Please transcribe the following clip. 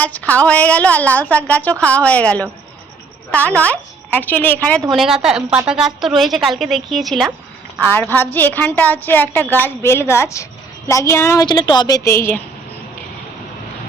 গাছ খাওয়া হয়ে গেল, আর লাল শাক গাছও খাওয়া হয়ে গেল। তা নয়, অ্যাকচুয়ালি এখানে ধনে পাতা গাছ তো রয়েছে, কালকে দেখিয়েছিলাম। আর ভাবছি এখানটা আছে একটা গাছ, বেল গাছ লাগিয়ে আনা হয়েছিল টবেতে, এই যে।